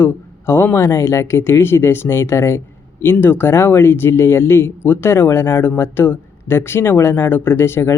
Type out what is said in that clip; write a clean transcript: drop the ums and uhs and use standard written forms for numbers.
ಹವಾಮಾನ ಇಲಾಖೆ ತಿಳಿಸಿದೆ ಸ್ನೇಹಿತರೆ. ಇಂದು ಕರಾವಳಿ ಜಿಲ್ಲೆಯಲ್ಲಿ ಉತ್ತರ ಒಳನಾಡು ಮತ್ತು ದಕ್ಷಿಣ ಒಳನಾಡು ಪ್ರದೇಶಗಳ.